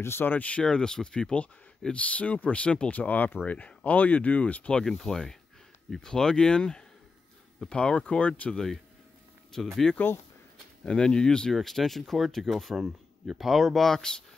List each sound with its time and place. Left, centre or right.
0.0 s speech: left
0.3 s speech: left
0.7 s speech: centre
2.0 s speech: left
3.0 s speech: left
4.7 s speech: centre; by 8.5 s left
9.5 s speech: centre
10.9 s speech: left
11.5 s speech: centre
13.7 s speech: centre